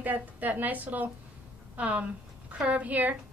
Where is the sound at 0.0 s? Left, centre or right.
Right.